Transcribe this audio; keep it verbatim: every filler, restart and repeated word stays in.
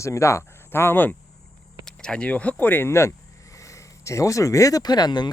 습니다. 다음은 자, 이제 요 흙골에 있는 자, 이것을 왜 덮어놨는가?